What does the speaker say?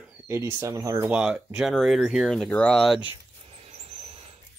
8,700 watt generator here in the garage.